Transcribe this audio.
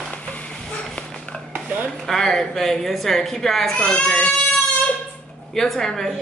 Done? All right, babe, your turn. Keep your eyes closed, babe. Your turn, babe.